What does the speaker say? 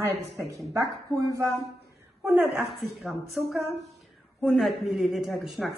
Halbes Päckchen Backpulver, 180 Gramm Zucker, 100 Milliliter